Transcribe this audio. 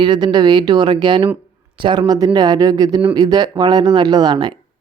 ശരീരത്തിൻ്റെ വെയിറ്റ് കുറയ്ക്കാനും ചർമ്മത്തിൻ്റെ ആരോഗ്യത്തിനും ഇത് വളരെ നല്ലതാണ്.